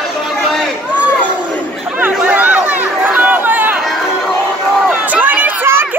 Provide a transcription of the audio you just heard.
20 seconds!